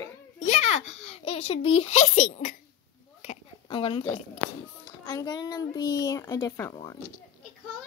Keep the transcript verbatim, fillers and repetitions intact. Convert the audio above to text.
Yeah, it should be hissing. Okay, I'm gonna play. I'm gonna be a different one.